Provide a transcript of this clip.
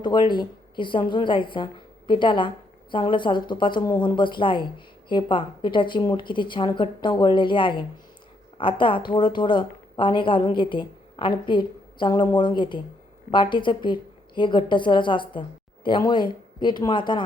वळली की समजून जायचं पिठाला चांगलं साजूक तुपाचं मोहन बसलं आहे. हे पहा, पिठाची मूठ किती छान घट्ट वळलेली आहे. आता थोडं थोडं पाणी घालून घेते आणि पीठ चांगलं मळून घेते. बाटीचं पीठ हे घट्टसरच असतं, त्यामुळे पीठ मळताना.